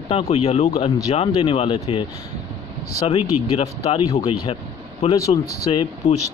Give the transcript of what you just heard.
घटना को यह लोग अंजाम देने वाले थे, सभी की गिरफ्तारी हो गई है। पुलिस उनसे पूछ।